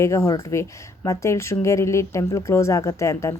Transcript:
ಬೇಗ ಹೊರಟ್ವಿ. ಮತ್ತು ಇಲ್ಲಿ ಶೃಂಗೇರಿಲಿ ಟೆಂಪಲ್ ಕ್ಲೋಸ್ ಆಗುತ್ತೆ ಅಂತ.